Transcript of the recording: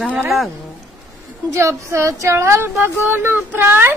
जब से चढ़ल भगोना प्राय।